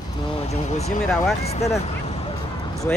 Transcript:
نو جنغوزي مې راواخیستله. زویا.